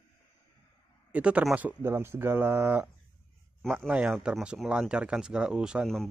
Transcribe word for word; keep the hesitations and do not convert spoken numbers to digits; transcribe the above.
Itu termasuk dalam segala makna ya, termasuk melancarkan segala urusan.